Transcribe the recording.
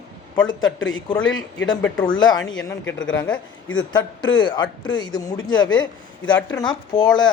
பழுத்தற்று. இக்குறளில் இடம்பெற்றுள்ள அணி என்னன்னு கேட்டிருக்கிறாங்க. இது தற்று அற்று, இது முடிஞ்சாவே இது அற்றுனா போல.